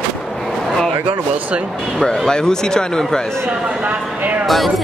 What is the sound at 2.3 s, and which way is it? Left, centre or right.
Speech, centre.